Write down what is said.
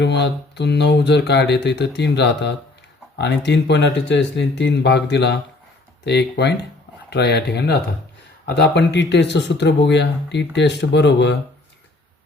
9 जर काढले तर इथं 3 राहतात आणि 3.48 3 भाग दिला तर 1.18 या ठिकाणी राहतात. आता आपण टी टेस्टचं सूत्र बघूया. टी टेस्ट बरोबर.